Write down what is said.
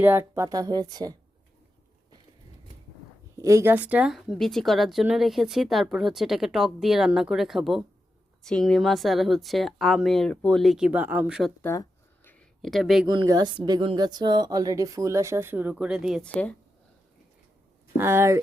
বিরাট পাতা হয়েছে। এই গাছটা বিচি করার জন্য রেখেছি, তারপর হচ্ছে এটাকে টক দিয়ে রান্না করে খাবো। চিংড়ি মাছ আর হচ্ছে আমের পলি কিংবা আমসত্ত্বা। এটা বেগুন গাছ, বেগুন গাছও অলরেডি ফুল আসা শুরু করে দিয়েছে। আর